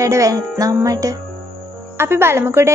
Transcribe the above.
නැත්නම් මට. අපි බලමුකෝ.